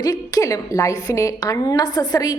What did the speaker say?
ഒരിക്കലും ലൈഫിനെ അൺനെസസറി